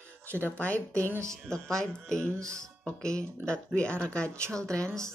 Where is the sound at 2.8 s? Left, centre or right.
Centre.